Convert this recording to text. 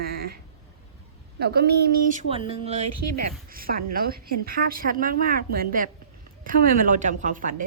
แล้วก็มีส่วนหนึ่งเลยที่แบบฝันแล้วเห็นภาพชัดมากๆ เหมือนแบบทำไมมันเราจำความฝันได้